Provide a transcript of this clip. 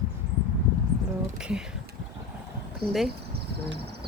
이렇게. 근데.